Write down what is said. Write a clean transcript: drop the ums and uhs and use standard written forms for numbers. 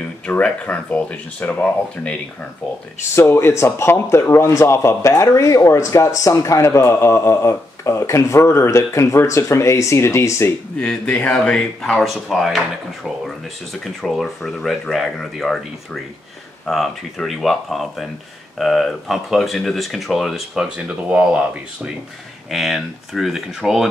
Direct current voltage instead of alternating current voltage. So it's a pump that runs off a battery, or it's got some kind of a converter that converts it from AC to DC? They have a power supply and a controller, and this is the controller for the Red Dragon or the RD3 230 watt pump, and the pump plugs into this controller. This plugs into the wall, obviously, and through the control